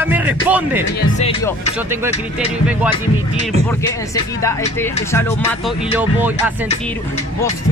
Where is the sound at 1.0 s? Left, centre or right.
Left.